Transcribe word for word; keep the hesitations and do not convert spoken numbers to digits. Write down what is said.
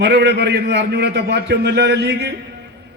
മറുപടി പറയുന്നത് അറിഞ്ഞുകൂടാത്ത പാർട്ടിയൊന്നുമല്ല ലീഗ്.